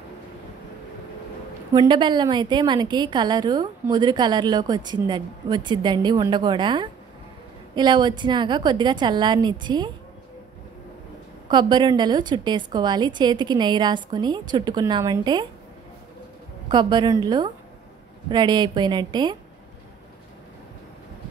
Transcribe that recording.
ఉండ బెల్లం అయితే మనకి కలరు ముదురు కలర్లోకి వచ్చిద్దండి ఉండ కూడా. ఇలా వచ్చినాక కొద్దిగా చల్లారనిచ్చి కొబ్బరుండలు చుట్టేసుకోవాలి. చేతికి నెయ్యి రాసుకుని చుట్టుకున్నామంటే కొబ్బరుండలు రెడీ అయిపోయినట్టే.